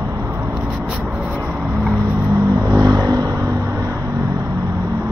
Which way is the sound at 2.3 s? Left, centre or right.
Right.